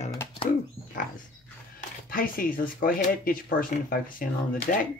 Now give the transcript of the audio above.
Ooh, guys. Pisces, let's go ahead, get your person to focus in on the deck.